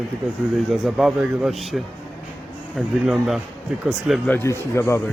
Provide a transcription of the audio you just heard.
Tylko tutaj dla zabawek, zobaczcie, jak wygląda. Tylko sklep dla dzieci zabawek.